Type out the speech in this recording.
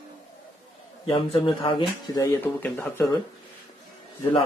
ꯌꯥꯝ ꯆꯝꯅ ꯊꯥꯒꯦ꯫ ꯁꯤꯗ ꯑꯩ ꯑꯇꯣꯞꯄ ꯀꯩꯝꯇ ꯍꯥꯞꯆꯔꯣꯏ꯫ ꯁꯤꯗ।